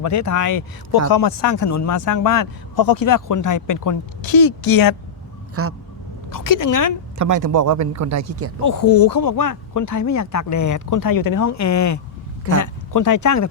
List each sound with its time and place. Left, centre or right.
0.0 s speech: left
5.6 s a sound: right
6.3 s speech: left
7.2 s speech: right
8.6 s speech: left